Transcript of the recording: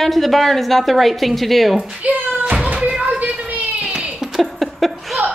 Down to the barn is not the right thing to do. Ew, look what your dog did to me! Look.